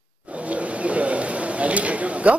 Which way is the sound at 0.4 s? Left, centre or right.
Right.